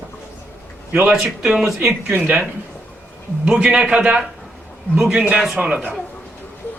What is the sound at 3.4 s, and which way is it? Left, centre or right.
A man's voice, centre.